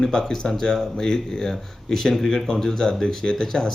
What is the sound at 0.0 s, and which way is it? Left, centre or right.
Speech, centre.